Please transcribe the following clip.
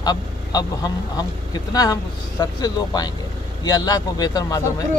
अब हम कितना हम सक्सेस हो पाएंगे ये अल्लाह को बेहतर मालूम है।